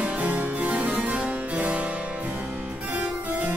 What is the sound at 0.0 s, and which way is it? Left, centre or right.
Harpsichord, right.